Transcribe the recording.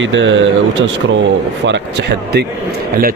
وتنشكروا فريق التحدي على.